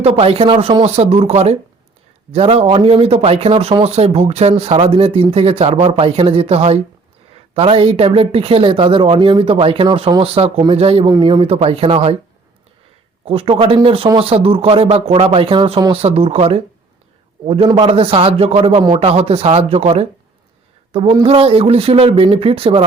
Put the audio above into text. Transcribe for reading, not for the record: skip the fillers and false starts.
পায়খানার সমস্যা দূর করে। যারা অনিয়মিত পায়খানার সমস্যায় ভুগছেন, সারাদিনে 3 থেকে 4 বার পায়খানা যেতে হয়, তারা এই ট্যাবলেটটি খেলে তাদের অনিয়মিত পায়খানার সমস্যা কমে যায় এবং নিয়মিত পায়খানা হয়। কোষ্ঠকাঠিন্যের সমস্যা দূর করে বা কড়া পায়খানার সমস্যা দূর করে। ওজন বাড়াতে সাহায্য করে বা মোটা হতে সাহায্য করে। তো বন্ধুরা, এগুলি ছিল এর বেনিফিটস। এবার।